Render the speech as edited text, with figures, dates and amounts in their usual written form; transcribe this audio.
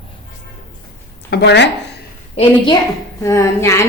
അപ്പോൾ എനിക്ക് ഞാൻ.